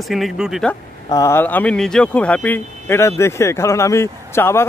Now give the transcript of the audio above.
Scenic বিউটিটা। আর আমি নিজেও খুব হ্যাপি এটা দেখে, কারণ আমি চা বাগান।